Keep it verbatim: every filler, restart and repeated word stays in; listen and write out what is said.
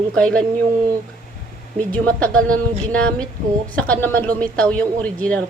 Kung kailan yung medyo matagal na nung ginamit ko, saka naman lumitaw yung original.